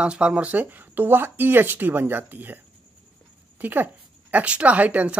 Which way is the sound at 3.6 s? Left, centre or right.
Right.